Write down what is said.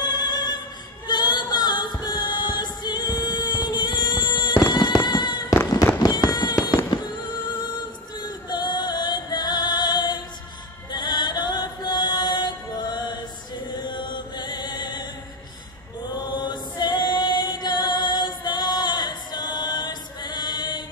The bombs bursting in air gave proof through the night that our flag was still there. Oh, say does that star-spangled